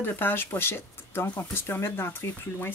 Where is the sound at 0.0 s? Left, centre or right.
Left.